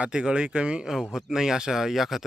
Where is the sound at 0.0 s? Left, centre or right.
Right.